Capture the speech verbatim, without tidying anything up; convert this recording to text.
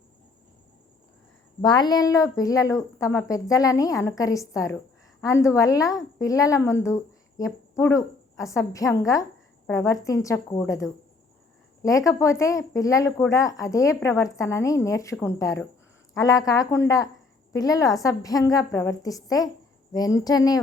బాల్యంలో పిల్లలు తమ పెద్దలని అనుకరిస్తారు. అందువల్ల పిల్లల ముందు ఎప్పుడు అసభ్యంగా ప్రవర్తించకూడదు. లేకపోతే పిల్లలు కూడా అదే ప్రవర్తనని నేర్చుకుంటారు. అలా కాకుండా పిల్లలు అసభ్యంగా ప్రవర్తిస్తే వెంటనే.